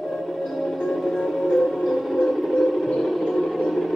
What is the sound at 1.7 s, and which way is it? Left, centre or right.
Music, centre.